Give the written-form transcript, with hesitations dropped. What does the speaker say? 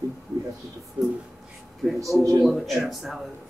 Think we have to defer the Okay, well, we'll have a decision. chance to have a